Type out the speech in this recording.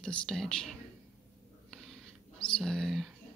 This stage. So.